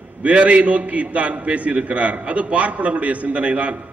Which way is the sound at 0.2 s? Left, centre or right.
Right.